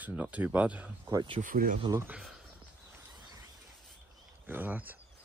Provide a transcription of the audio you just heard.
So not too bad. I'm quite chuffed with it. Have a look. Look at that.